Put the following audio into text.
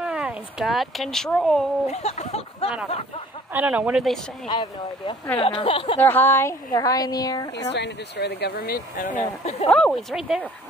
He's got control. I don't know. I don't know. What did they say? I have no idea. I don't know. They're high. They're high in the air. He's trying to destroy the government. I don't know. Oh, he's right there.